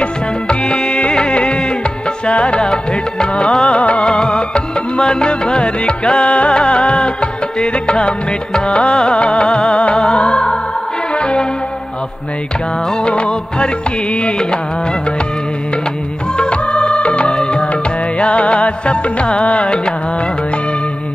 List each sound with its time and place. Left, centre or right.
0.0 s music: left
13.0 s music: left
16.3 s music: left